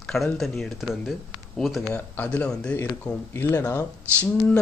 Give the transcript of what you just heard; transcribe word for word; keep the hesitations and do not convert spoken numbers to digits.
கடல் தண்ணி எடுத்துகிட்டு வந்து ஊற்றுங்க, அதில் வந்து இருக்கும். இல்லைனா சின்ன.